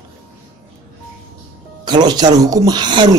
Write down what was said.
Kalau secara hukum harus.